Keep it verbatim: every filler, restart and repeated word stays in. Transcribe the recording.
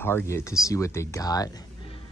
Target to see what they got.